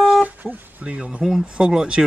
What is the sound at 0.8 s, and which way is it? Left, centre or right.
Speech, right.